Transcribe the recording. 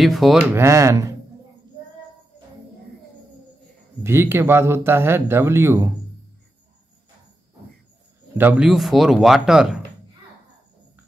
V for van. V के बाद होता है W, W for water.